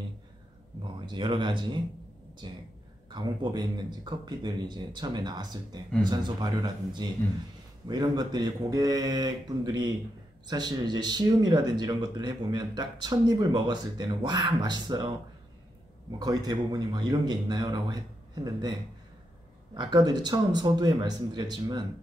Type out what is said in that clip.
뭐 이제 여러 가지 이제 가공법에 있는 이제 커피들이 이제 처음에 나왔을 때 무산소 발효라든지 뭐 이런 것들이 고객분들이 사실 이제 시음이라든지 이런 것들을 해보면 딱 첫 입을 먹었을 때는 와, 맛있어요. 뭐 거의 대부분이 막 이런 게 있나요? 라고 했는데 아까도 이제 처음 서두에 말씀드렸지만.